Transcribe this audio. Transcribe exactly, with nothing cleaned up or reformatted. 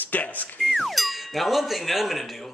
Desk. Now, one thing that I'm gonna do